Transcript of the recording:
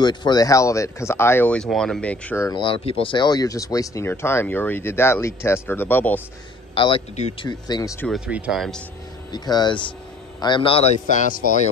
It for the hell of it, because I always want to make sure. And a lot of people say, oh, you're just wasting your time. You already did that leak test or the bubbles. I like to do two things two or three times because I am not a fast volume.